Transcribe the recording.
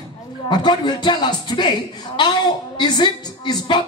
But God will tell us today, how is it is.